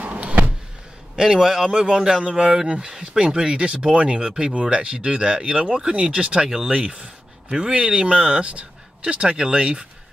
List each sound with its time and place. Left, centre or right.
0.0 s power windows: right
1.1 s speech: centre
7.0 s speech: centre